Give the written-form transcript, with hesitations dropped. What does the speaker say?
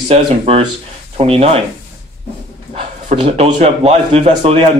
says in verse 29, for those who have life, live as though they have